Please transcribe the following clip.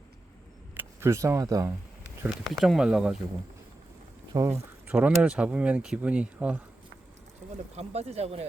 불쌍하다. 저렇게 삐쩍 말라가지고. 저런 애를 잡으면 기분이 아. 저번에 반바지 잡은 애가.